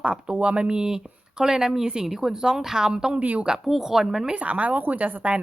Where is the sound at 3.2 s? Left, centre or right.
Right.